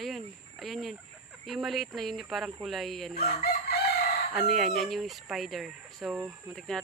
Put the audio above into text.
Ayun, ayan yan. Yung maliit na yun, yung parang kulay, yan na yan. Ano yan, yan yung spider. So, muntik na.